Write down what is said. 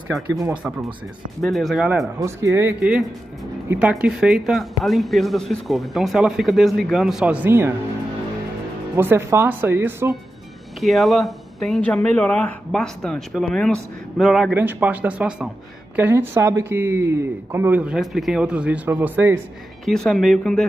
Aqui vou mostrar pra vocês. Beleza, galera, rosqueei aqui e tá aqui feita a limpeza da sua escova. Então, se ela fica desligando sozinha, você faça isso que ela tende a melhorar bastante, pelo menos melhorar grande parte da sua ação. Porque a gente sabe que, como eu já expliquei em outros vídeos pra vocês, que isso é meio que um